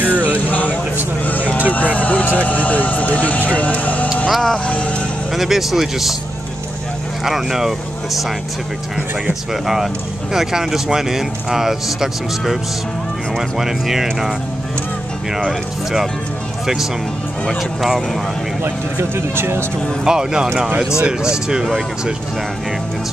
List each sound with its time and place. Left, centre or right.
0.0 s a sound: right
0.5 s a sound: left
1.2 s vehicle: left
2.0 s speech: left
4.3 s speech: centre
4.6 s speech: left
5.3 s speech: centre
7.2 s speech: centre
9.3 s speech: centre
18.6 s speech: right
20.1 s speech: centre